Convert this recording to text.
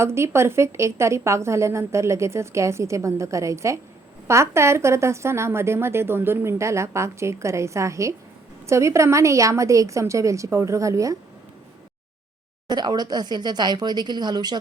अगदी परफेक्ट एक तारी पाक झाल्यानंतर लगेचच गॅस इथे बंद करायचा आहे. पाक तयार करत असताना मध्ये मध्ये 2-2 मिनिटाला पाक चेक करायचा आहे. चवीप्रमाणे यामध्ये 1 चमचा वेलची पावडर घालूया. जर आवडत असेल तर जायफळ देखील घालू शकता.